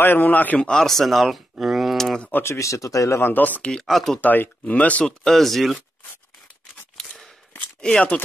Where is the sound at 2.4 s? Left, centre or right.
Left.